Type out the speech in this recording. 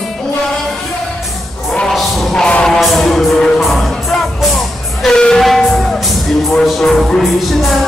Rastafari do it all the time. It was so free.